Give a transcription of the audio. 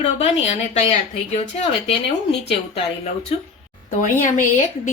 બની અને તૈયાર થઈ ગયો છે. હવે તેને હું નીચે ઉતારી લઉં છું. તો અહીંયા મેં એક